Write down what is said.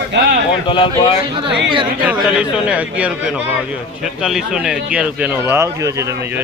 કોણ દલાલભાઈ? 4611 રૂપિયાનો ભાવ થયો. 4611 રૂપિયાનો ભાવ થયો છે, તમે જોઈ.